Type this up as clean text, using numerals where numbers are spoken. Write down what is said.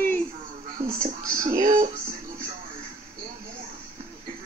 He's so cute.